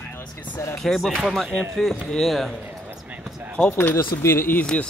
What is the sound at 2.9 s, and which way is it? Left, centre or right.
Basketball bounce, centre.